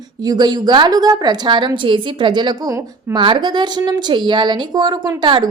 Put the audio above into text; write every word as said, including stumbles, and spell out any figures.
యుగయుగాలుగా ప్రచారం చేసి ప్రజలకు మార్గదర్శనం చెయ్యాలని కోరుకుంటాడు.